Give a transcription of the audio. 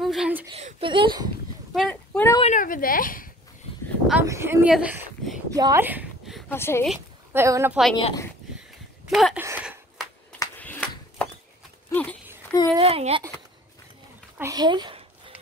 Times, but then when I went over there, in the other yard, I'll show you, they were not playing yet, but yeah, I heard.